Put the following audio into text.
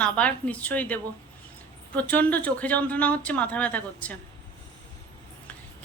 আবার নিশ্চয়ই দেবো। প্রচণ্ড চোখে যন্ত্রণা হচ্ছে, মাথা ব্যথা করছে।